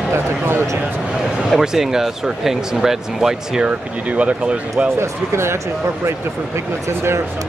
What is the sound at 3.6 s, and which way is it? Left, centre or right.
Speech, right.